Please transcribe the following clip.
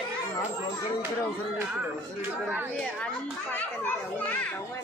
ಒಂದ್ಸರಿ ಈ ಕಡೆ, ಒಂದ್ಸರಿ ಈ ಕಡೆ, ಒಂದ್ಸರಿ ಈ ಕಡೆ. ಅಲ್ಲಿ ಪಾರ್ಕಲ್ಲಿ ಇದೆ.